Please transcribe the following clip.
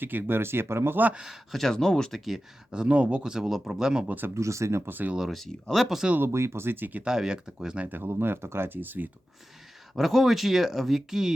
Тільки якби Росія перемогла, хоча, знову ж таки, з одного боку, це була проблема, бо це б дуже сильно посилило Росію. Але посилило б і позиції Китаю як такої, знаєте, головної автократії світу. Враховуючи, в який